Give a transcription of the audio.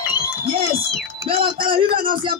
Yes, me ollaan täällä hyvän asian.